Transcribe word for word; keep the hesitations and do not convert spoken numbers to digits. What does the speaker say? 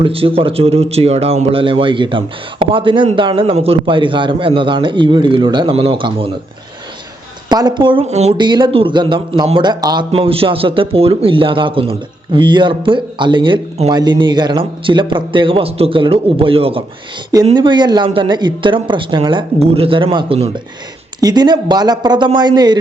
കുളിച്ച് കുറച്ചൊരു ഉച്ചയോടാകുമ്പോൾ അല്ലെങ്കിൽ വൈകിട്ടാകുമ്പോൾ. അപ്പോൾ അതിനെന്താണ് നമുക്കൊരു പരിഹാരം എന്നതാണ് ഈ വീഡിയോയിലൂടെ നമ്മൾ നോക്കാൻ പോകുന്നത്. പലപ്പോഴും മുടിയിലെ ദുർഗന്ധം നമ്മുടെ ആത്മവിശ്വാസത്തെ പോലും ഇല്ലാതാക്കുന്നുണ്ട്. വിയർപ്പ് അല്ലെങ്കിൽ മലിനീകരണം, ചില പ്രത്യേക വസ്തുക്കളുടെ ഉപയോഗം എന്നിവയെല്ലാം തന്നെ ഇത്തരം പ്രശ്നങ്ങളെ ഗുരുതരമാക്കുന്നുണ്ട്. ഇതിനെ ഫലപ്രദമായി നേരി.